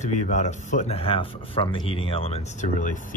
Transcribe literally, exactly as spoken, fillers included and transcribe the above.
To be about a foot and a half from the heating elements to really feel.